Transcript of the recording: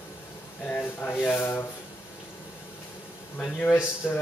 And I have my newest